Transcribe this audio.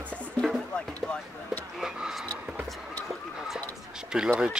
His beloved